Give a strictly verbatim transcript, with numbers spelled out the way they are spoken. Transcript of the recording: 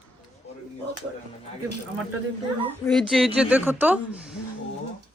আমারটা দিয়ে একটু। এই যে এই যে দেখো তো।